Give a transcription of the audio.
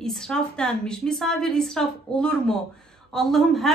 İsraf denmiş. Misafir israf olur mu? Allah'ım her